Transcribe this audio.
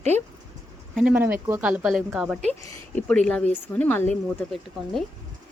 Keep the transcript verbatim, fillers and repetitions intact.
అంటే మనం ఎక్కువ కలపలేము కాబట్టి ఇప్పుడు ఇలా వేసుకొని మళ్ళీ మూత పెట్టుకోండి.